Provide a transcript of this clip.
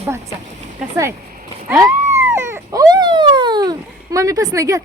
भाचा कसा आहे? हा? ओ, मम्मीपासून घ्या.